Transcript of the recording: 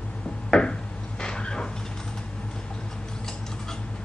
(no speech)